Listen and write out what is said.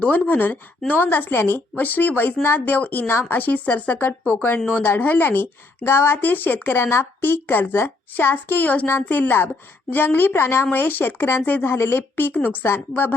2 म्हणून नोंद असल्याने व श्री वैजनाथ देव इनाम अशी सरसकट पोकळ नोंद आढळल्याने गावातील शेतकऱ्यांना पीक कर्ज, शासकीय योजनांचे लाभ, जंगली प्राण्यामुळे शेतकऱ्यांचे झालेले पीक नुकसान व.